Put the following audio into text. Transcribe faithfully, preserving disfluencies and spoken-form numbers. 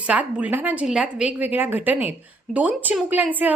दिवसात बुलढाणा जिल्ह्यात वेगवेगळ्या घटनेत दोन चिमुकल्यांचे.